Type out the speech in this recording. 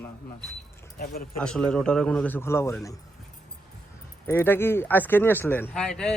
আসলে রোটারে কোনো কিছু খোলা পড়ে নাই। এটা কি আজকে নিয়ে আসলেন? হ্যাঁ, এটা।